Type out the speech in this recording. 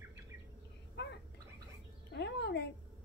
Alright. I'm alright.